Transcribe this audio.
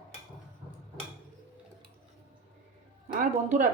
আর বন্ধুরা,